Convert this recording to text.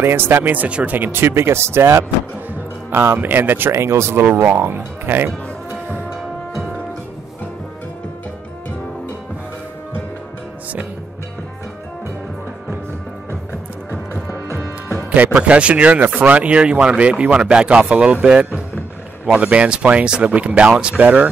Audience, that means that you're taking too big a step and that your angle is a little wrong, okay? Let's see. Okay, percussion, you're in the front here. You want to back off a little bit while the band's playing so that we can balance better.